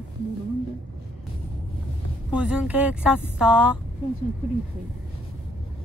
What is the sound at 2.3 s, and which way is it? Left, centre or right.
Speech, centre.